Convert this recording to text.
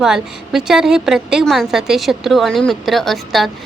व्हाल. विचार हे प्रत्येक माणसाचे शत्रू आणि मित्र असतात.